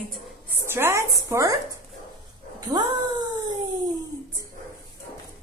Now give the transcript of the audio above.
Stretch, sport, glide.